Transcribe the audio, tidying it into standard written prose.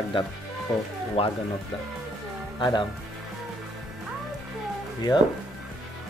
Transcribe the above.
That wagon of the Adam. Yep.